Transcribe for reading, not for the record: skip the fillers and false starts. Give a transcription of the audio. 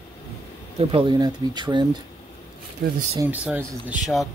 They're probably gonna have to be trimmed. They're the same size as the shock